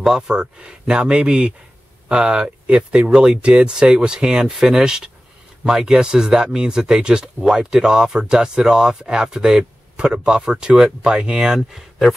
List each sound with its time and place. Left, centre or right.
0.0 s speech: centre
0.4 s speech: centre